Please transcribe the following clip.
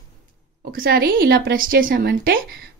ఒకసారి ఇలా ప్రెస్ చేసామంటే